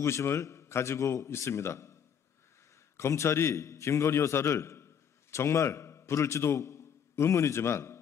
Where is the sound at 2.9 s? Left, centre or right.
Left.